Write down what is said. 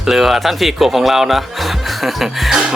หรือว่าท่านพี่กบของเราเนาะ.